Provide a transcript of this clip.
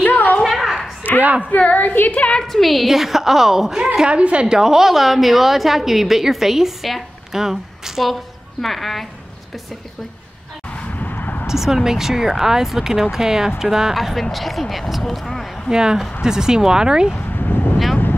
No. Attacks. Yeah. After he attacked me. Yeah. Oh, yes. Gabby said, don't hold him. He will attack you. He bit your face? Yeah. Oh. Well, my eye specifically. Just want to make sure your eye's looking okay after that. I've been checking it this whole time. Yeah. Does it seem watery? No.